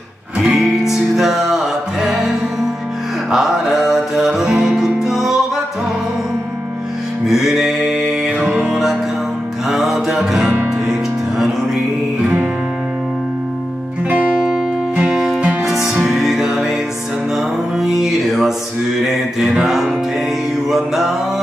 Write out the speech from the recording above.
いつだってあなたの言葉と胸の中戦ってきたのに、靴がめさないで忘れてなんて言わな